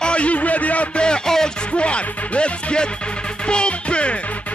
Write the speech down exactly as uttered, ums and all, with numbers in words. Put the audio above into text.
Are you ready out there, old squad? Let's get bumping.